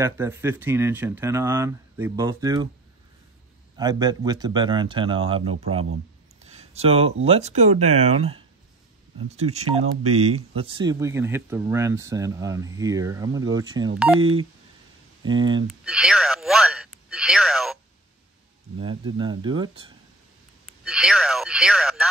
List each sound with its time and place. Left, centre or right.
0.0 s speech: centre
3.7 s speech: centre
9.4 s speech: right
15.2 s speech: centre
15.8 s speech: centre
18.8 s speech: centre
20.8 s speech: centre